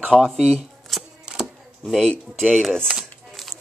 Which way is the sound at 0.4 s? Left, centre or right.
Centre.